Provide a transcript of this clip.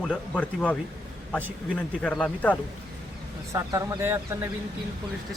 मुलं भरती व्हावी अशी विनंती करायला आम्ही इथं आलो. सातारमध्ये आता नवीन तीन पोलीस स्टेशन.